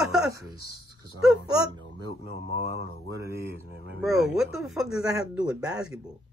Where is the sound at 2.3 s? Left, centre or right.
Left.